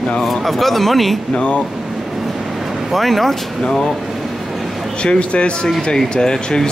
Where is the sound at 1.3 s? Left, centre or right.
Left.